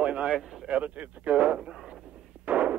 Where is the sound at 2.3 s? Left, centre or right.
Right.